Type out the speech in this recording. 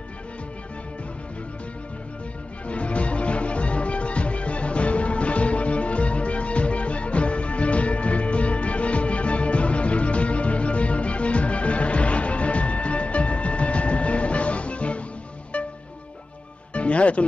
نهاية.